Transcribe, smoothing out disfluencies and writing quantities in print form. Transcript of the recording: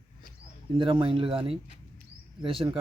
ఇందిరమ్మ ఇండ్లు కానీ, ration card.